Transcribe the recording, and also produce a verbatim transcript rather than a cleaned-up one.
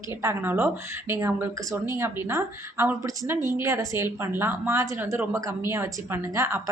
கேட்டாங்கனாலோ நீங்கள் அவங்களுக்கு சொன்னீங்க அப்படின்னா அவங்களுக்கு பிடிச்சிருந்தா நீங்களே அதை சேல் பண்ணலாம். மார்ஜின் வந்து ரொம்ப கம்மியாக வச்சு பண்ணுங்கள். அப்போ.